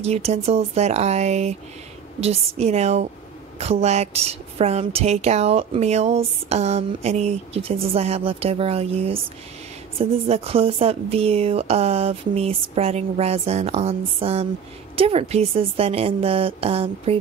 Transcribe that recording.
Utensils that I just, you know, collect from takeout meals. Any utensils I have left over, I'll use. So this is a close-up view of me spreading resin on some different pieces than in the